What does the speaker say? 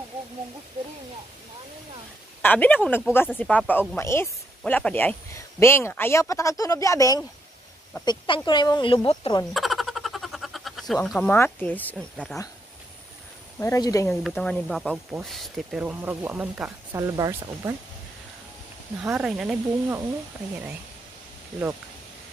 Munggos diri nya. Naano na. Abi na kung nagpugas na si Papa og mais. Wala pa di ay. Beng, ayaw pa takag tunob di, Beng. Mapiktan ko na imong lubot ron. So ang kamatis, tara. May radyo dai nga gibutangan ni Papa og poste pero murag wa man ka salbar sa uban. Naharay na nay bunga oh. Ayan ay. Look.